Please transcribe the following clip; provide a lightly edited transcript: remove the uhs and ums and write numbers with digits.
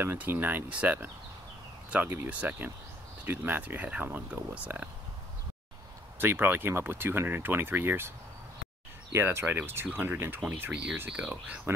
1797. So I'll give you a second to do the math in your head. How long ago was that? So you probably came up with 223 years? Yeah, that's right. It was 223 years ago when